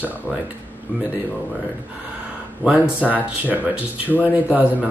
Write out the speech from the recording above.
Like medieval word. One sachet, which is 200,000.